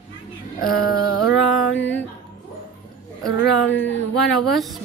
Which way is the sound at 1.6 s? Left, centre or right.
Centre.